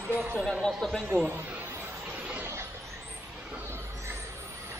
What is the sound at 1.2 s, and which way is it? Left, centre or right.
Speech, right.